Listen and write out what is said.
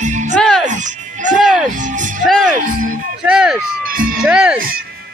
Church! Church! Church! Church! Church!